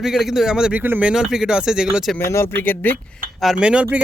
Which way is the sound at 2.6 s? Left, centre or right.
Left.